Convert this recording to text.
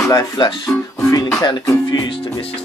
Life flash, I'm feeling kinda confused. I guess it's